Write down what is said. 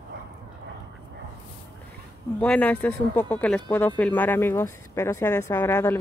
Bueno, esto es un poco que les puedo filmar, amigos. Espero sea de su agrado el